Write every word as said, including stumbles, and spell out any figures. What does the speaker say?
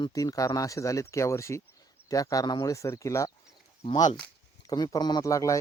तीन कारणं असे झालेत की यावर्षी त्या कारणामुळे सरकीला माल कमी प्रमाणात लागला आहे.